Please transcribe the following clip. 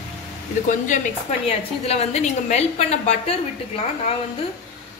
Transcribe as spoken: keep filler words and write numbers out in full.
இது கொஞ்சம் மிக்ஸ் பண்ணியாச்சு. இதில் வந்து நீங்கள் மெல்ட் பண்ண பட்டர் விட்டுக்கலாம். நான் வந்து